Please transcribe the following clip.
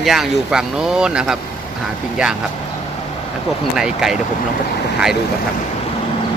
ย่างอยู่ฝั่งโน้นนะครับ อาหารปิ้งย่างครับ แล้วพวกข้างในไก่เดี๋ยวผมลองไปถ่ายดูก่อนครับ